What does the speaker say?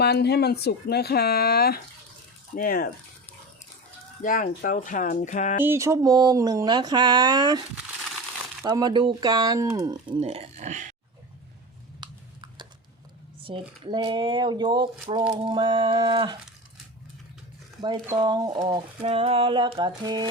มันให้มันสุกนะคะ เนี่ย ย่างเตาถ่านค่ะนี่ชั่วโมงหนึ่งนะคะ เรามาดูกันเนี่ย เสร็จแล้วยกลงมา ใบตองออกนะแล้วก็เท